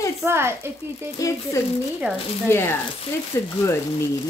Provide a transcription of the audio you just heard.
But if you didn't need us. Then... Yes, it's a good need.